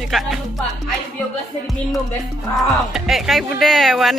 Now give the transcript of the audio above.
Jangan lupa air biogasnya diminum, biar strong. Kayak Ibu Dewan.